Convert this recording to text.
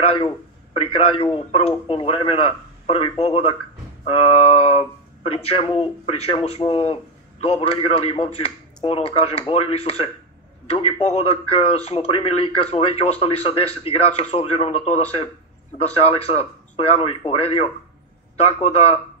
Pri kraju prvog poluvremena prvi pogodak, pri čemu smo dobro igrali, momci, ponovo kažem, borili su se. Drugi pogodak smo primili kad smo već ostali sa 10 igrača, s obzirom na to da se Aleksa Stojanović povredio. Tako da